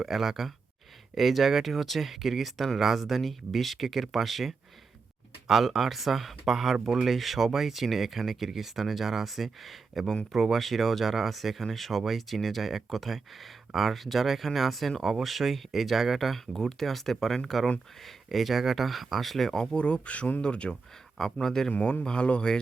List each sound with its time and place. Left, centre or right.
0.0 s speech: centre
19.7 s speech: left
21.2 s speech: centre
21.7 s speech: left